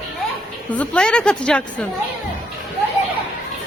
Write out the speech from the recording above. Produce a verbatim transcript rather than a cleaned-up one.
Zıplayarak atacaksın.